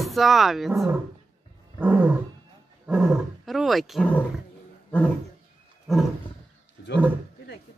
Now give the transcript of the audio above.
Красавец. Рокки. Идет?